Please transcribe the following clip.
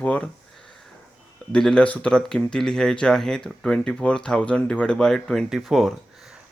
4. दिलेल्या सूत्रात किमती लिहायच्या आहेत. 24,000 divide by 24.